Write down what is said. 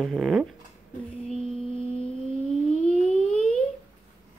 V.